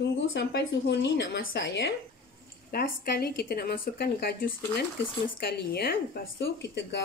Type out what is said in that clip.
Tunggu sampai suhu ni nak masak ya. Last sekali kita nak masukkan gajus dengan kesma sekali ya. Lepas tu kita gaul.